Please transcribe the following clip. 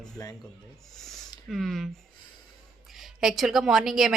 Blank ఉంది. యాక్చువల్గా morning.